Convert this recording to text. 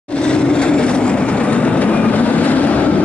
(no speech)